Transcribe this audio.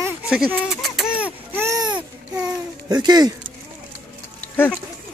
Second. Okay.